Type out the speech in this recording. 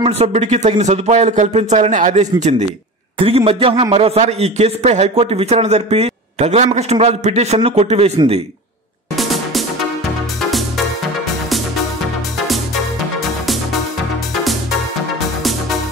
సభ్యుడికి తగిన సదుపాయాలు కల్పించాలని ఆదేశించింది. తిరిగి మధ్యాహ్నం మరోసారి ఈ కేసుపై హైకోర్టు విచారణ జరిపి రఘురామకృష్ణంరాజు పిటిషన్ను కొట్టివేసింది.